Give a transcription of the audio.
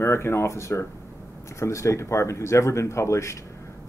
American officer from the State Department who's ever been published.